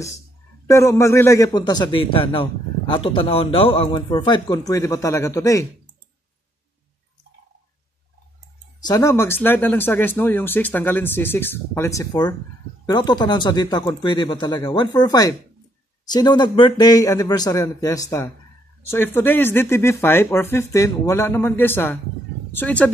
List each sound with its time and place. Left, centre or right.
0.7 s a man's voice: centre
8.8 s speech: centre